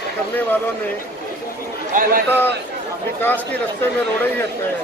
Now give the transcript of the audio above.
करने वालों ने उल्टा विकास के रास्ते में रोड़े ही हटाए।